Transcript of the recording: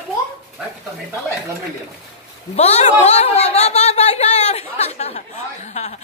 Vai que também tá leve, menina. Bora, bora, vai, vai, vai, já era. Vai.